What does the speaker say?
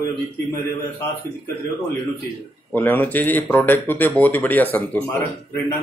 BP में रहे, सांस की दिक्कत रहे तो लेना चाहिए। वो लेना चाहिए। ये प्रोडक्ट तो बहुत ही बढ़िया संतुष्ट। हमारे फ्रेंड।